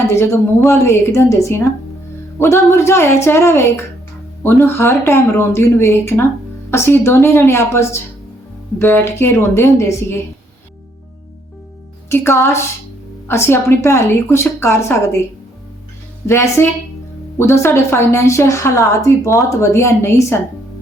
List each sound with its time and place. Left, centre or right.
0.1 s a woman's voice: centre
12.0 s a woman's voice: centre
16.2 s a woman's voice: centre